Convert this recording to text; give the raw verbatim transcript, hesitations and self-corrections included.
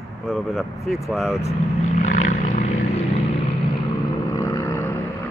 A little bit of a few clouds.